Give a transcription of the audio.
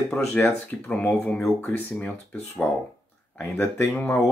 Projetos que promovam meu crescimento pessoal. Ainda tenho uma